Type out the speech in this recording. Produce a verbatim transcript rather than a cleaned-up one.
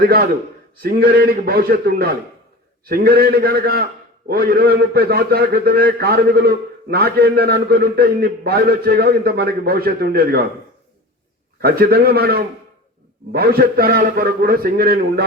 అది కాదు, సింగరేణికి భవిష్యత్తు ఉండాలి. సింగరేణి కనుక ఓ ఇరవై ముప్పై సంవత్సరాల క్రితమే కార్మికులు నాకేందని అనుకుని ఉంటే ఇన్ని బావిలు వచ్చేవి కావు, ఇంత మనకి భవిష్యత్తు ఉండేది కాదు. ఖచ్చితంగా మనం భవిష్యత్ తరాల కొరకు కూడా సింగరేణి ఉండాలి.